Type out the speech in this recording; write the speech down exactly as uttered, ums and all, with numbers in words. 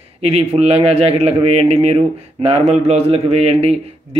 ఇది ఫుల్ లంగా జాకెట్లకు వేయండి, మీరు నార్మల్ బ్లౌజులకు వేయండి.